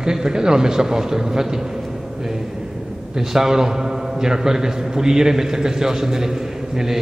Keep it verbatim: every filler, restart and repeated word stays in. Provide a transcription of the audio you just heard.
Perché, perché non l'hanno messo a posto? Infatti eh, pensavano di raccogliere queste, pulire e mettere queste ossa nelle, nelle